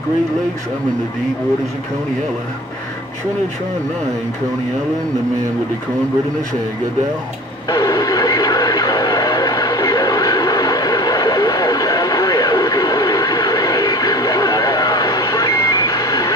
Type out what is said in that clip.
Great Lakes, I'm in the deep waters of Coney Island. Trinitron 9, Coney Island, the man with the cornbread in his hand, go down.